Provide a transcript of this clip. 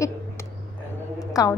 It counts.